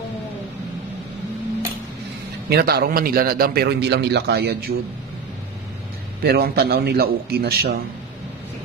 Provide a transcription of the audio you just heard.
Minatarong man nila na dam pero hindi lang nila kaya jud. Pero ang tanaw nila okay na siya.